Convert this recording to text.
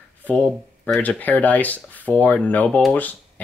4 Birds of Paradise, 4 Nobles,